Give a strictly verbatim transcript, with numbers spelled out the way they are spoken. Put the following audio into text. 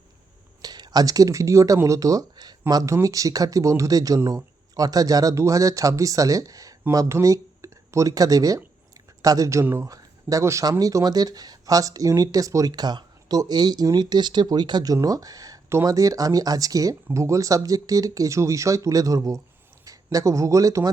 আজকের ভিডিওটা মূলত মাধ্যমিক শিক্ষার্থী বন্ধুদের জন্য, অর্থাৎ যারা দু হাজার ছাব্বিশ সালে মাধ্যমিক পরীক্ষা দেবে তাদের জন্য। দেখো, সামনেই তোমাদের first unit test পরীক্ষা। তো এই ইউনিট টেস্টের পরীক্ষার জন্য তোমাদের আমি আজকে ভূগোল সাবজেক্টের কিছু বিষয় তুলে ধরবো। দেখো, ভূগোলে তোমাদের।